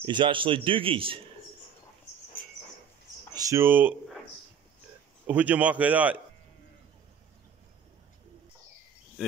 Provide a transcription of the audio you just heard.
Is actually Dougie's. So, what do you make of that?